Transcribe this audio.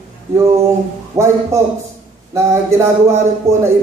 Yung White Hawks na ginagawa rin po na.